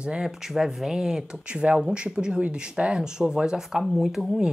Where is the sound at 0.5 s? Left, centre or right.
Centre.